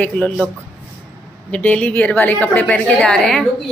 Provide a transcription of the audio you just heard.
देख लो लुक, जो daily wear वाले कपड़े पहन के जा रहे हैं।